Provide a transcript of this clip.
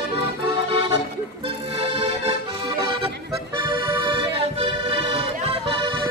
(no speech)